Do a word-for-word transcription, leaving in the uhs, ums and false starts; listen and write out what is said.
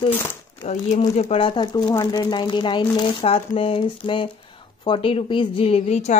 तो इस, ये मुझे पड़ा था two hundred ninety nine में, साथ में इसमें forty rupees delivery charge.